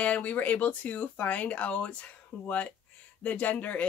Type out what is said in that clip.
And we were able to find out what the gender